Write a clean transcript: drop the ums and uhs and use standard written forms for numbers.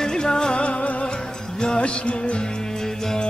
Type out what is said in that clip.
Leyla, yaş Leyla.